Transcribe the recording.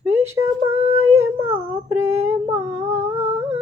విషమాయె మా ప్రేమ.